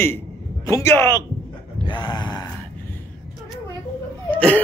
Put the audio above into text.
공격! 야. 저를 왜 공격해요?